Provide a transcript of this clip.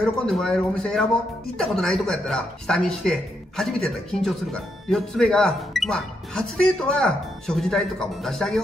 喜んでもらえるお店選ぼう。行ったことないとこやったら下見して、初めてやったら緊張するから。4つ目が、まあ初デートは食事代とかも出してあげよう。